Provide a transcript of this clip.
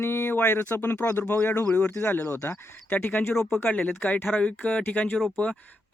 आणि व्हायरसचा पण प्रादुर्भाव या ढोबळीवरती झालेला होता. त्या ठिकाणची रोपं काढलेली आहेत. काही ठराविक ठिकाणची रोपं.